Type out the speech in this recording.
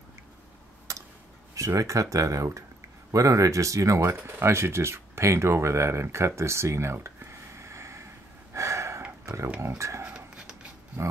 Should I cut that out? Why don't I just, you know what? I should just paint over that and cut this scene out. But I won't.